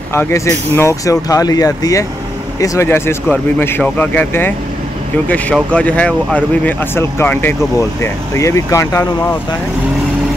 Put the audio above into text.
आगे से नोक से उठा ली जाती है। इस वजह से इसको अरबी में शौका कहते हैं, क्योंकि शौका जो है वो अरबी में असल कांटे को बोलते हैं। तो ये भी कांटा नुमा होता है।